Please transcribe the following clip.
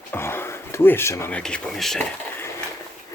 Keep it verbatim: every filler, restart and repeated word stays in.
O, tu jeszcze mam jakieś pomieszczenie.